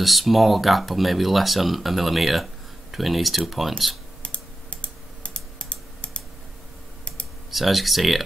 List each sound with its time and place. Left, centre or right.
0.0 s speech: centre
4.2 s computer keyboard: left
7.5 s speech: centre